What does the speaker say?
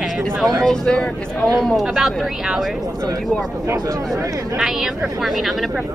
It's almost there. It's almost there. About 3 hours. So you are performing tonight, right? I am performing. I'm going to perform.